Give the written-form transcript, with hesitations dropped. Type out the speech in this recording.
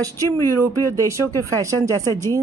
पश्चिम यूरोपीय देशों के फैशन जैसे जीन्स।